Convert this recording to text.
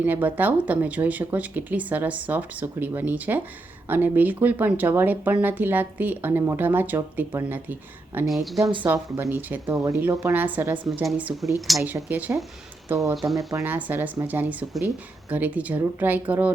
બતાવું, તમે જોઈ શકો છો કેટલી સરસ સોફ્ટ સુખડી બની છે અને બિલકુલ પણ ચવળે પણ નથી લાગતી અને મોઢામાં ચોંટતી પણ નથી અને એકદમ સોફ્ટ બની છે. તો વડીલો પણ આ સરસ મજાની સુખડી ખાઈ શકે છે. તો તમે પણ આ સરસ મજાની સુખડી ઘરેથી જરૂર ટ્રાય કરો.